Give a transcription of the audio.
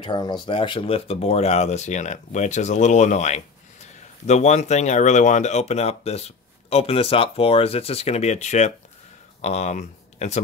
Terminals to actually lift the board out of this unit, which is a little annoying. The one thing I really wanted to open this up for is it's just going to be a chip and some